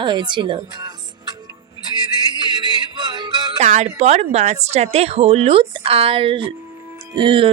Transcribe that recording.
হয়েছিল। তারপর মাছটাতে হলুদ আর।